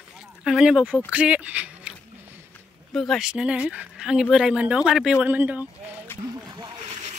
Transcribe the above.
ओमफ्राय नैबाव फुख्रि बोगासिनो नै, आंनि बोराइमोन दं आरो बेवाइमोन दं।